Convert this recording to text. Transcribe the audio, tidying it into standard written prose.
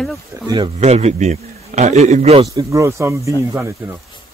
Yeah, velvet bean. It grows some beans on it, you know.